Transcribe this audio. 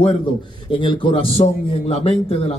En el corazón y en la mente de la